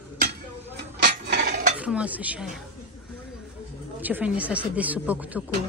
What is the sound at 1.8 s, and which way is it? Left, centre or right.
Speech, centre.